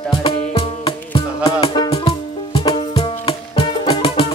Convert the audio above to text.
তলে।